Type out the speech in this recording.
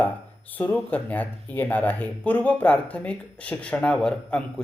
सुरू करण्यात येणार आहे. पूर्व प्राथमिक शिक्षणावर अंकुश.